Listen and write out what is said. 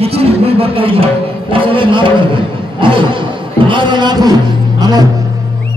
କିଛି ବି ଭୁଲ ଭଟକା ହେଇଯିବା, ତ ସବେ ମାଫ କରିବେ। ଆଉ ମାର ନାଁ ଆମର।